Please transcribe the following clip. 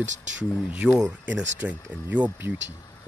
To your inner strength and your beauty.